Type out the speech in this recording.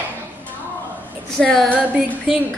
It's a big pink.